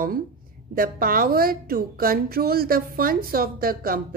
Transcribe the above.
The power to control the funds of the company.